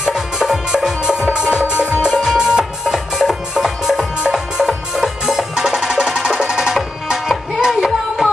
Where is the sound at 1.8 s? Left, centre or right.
Right.